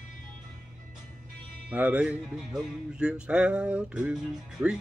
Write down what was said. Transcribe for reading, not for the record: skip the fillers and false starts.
My baby knows just how to treat.